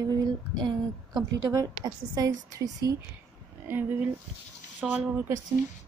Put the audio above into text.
We will complete our exercise 3C. We will solve our question.